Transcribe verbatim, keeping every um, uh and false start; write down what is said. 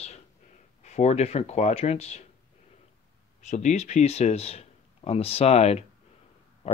Four different quadrants. So these pieces on the side are